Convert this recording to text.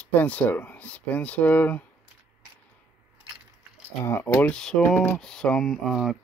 Spencer, also some.